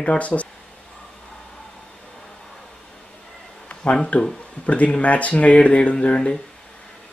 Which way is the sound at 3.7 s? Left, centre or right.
Left.